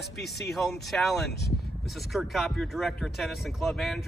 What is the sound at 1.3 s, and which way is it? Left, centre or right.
Speech, left.